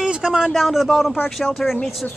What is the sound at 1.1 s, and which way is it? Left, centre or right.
Speech, centre.